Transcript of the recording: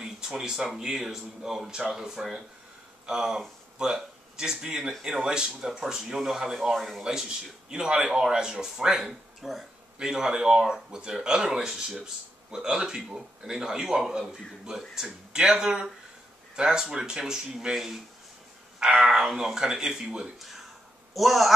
20-something years we've known a childhood friend. But just being in a relationship with that person, you don't know how they are in a relationship. You know how they are as your friend. Right. They know how they are with their other relationships, with other people, and they know how you are with other people. But together, that's where the chemistry may, I don't know, I'm kind of iffy with it. Well,